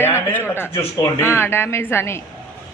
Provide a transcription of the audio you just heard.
Damage purchase చేసుకోండి. Damage అని.